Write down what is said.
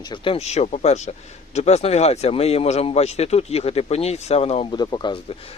Тим, що, по-перше, GPS-навігація, ми її можемо бачити тут, їхати по ній, все вона вам буде показувати.